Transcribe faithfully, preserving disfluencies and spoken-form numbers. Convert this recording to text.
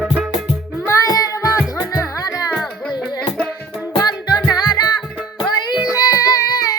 মায়ের বাঁধন হারা হইলে, বন্ধন হারা হইলে।